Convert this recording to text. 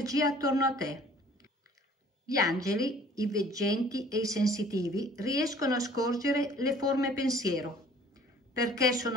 Energia attorno a te. Gli angeli, i veggenti e i sensitivi riescono a scorgere le forme pensiero, perché sono